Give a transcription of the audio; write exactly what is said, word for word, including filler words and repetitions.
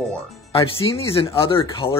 I've seen these in other color